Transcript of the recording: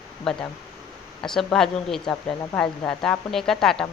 बदाम असं भाजून घ्यायचं आपल्याला. भाजलं आता आपण एका ताटामध्ये.